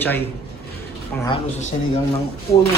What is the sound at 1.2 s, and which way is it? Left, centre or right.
Speech, centre.